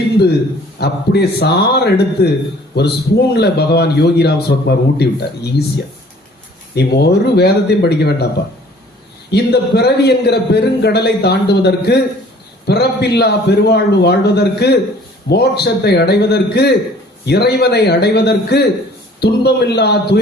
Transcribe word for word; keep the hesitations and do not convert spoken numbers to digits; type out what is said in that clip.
பிழிந்து அப்படியே சாறு எடுத்து ஒரு ஸ்பூன்ல பகவான் யோகிராம் சுரத்குமார் ஊட்டி விட்டார். ஈஸியா. நீ ஒரு வேதத்தையும் படிக்க வேண்டாம்ப்பா. இந்த பிறவி என்கிற பெருங்கடலை தாண்டுவதற்கு, பிறப்பில்லா பெருவாழ்வு வாழ்வதற்கு, மோட்சத்தை அடைவதற்கு, இறைவனை அடைவதற்கு, துன்பமில்லா.